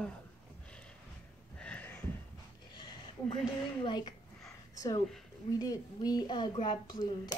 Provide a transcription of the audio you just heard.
We're doing like, so we grabbed balloons.